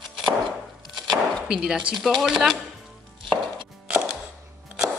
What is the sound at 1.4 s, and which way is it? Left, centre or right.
Speech, centre.